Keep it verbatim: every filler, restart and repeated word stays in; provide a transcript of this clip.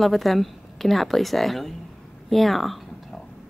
Love with him, can happily say. Really? Yeah. Can tell.